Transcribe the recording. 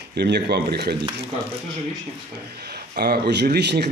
Или мне к вам приходить? Ну как, это жилищник ставит. А жилищник.